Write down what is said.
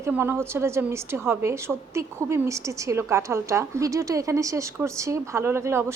মনে হচ্ছিল যে মিষ্টি হবে, সত্যি খুবই মিষ্টি ছিল কাঁঠালটা। ভিডিওটা এখানে শেষ করছি। ভালো লাগলে অবশ্যই।